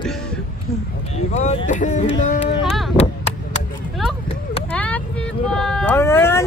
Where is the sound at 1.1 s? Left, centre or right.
Left.